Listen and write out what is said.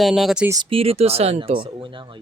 Anak at sa Espiritu Santo. Sa una, ngayon.